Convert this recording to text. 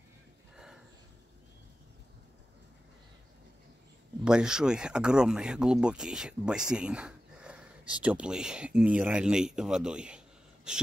Большой, огромный, глубокий бассейн с теплой минеральной водой.